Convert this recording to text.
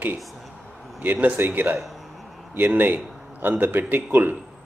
என்ன செய்கிறாய்? என்னை அந்த பெட்டிக்குள்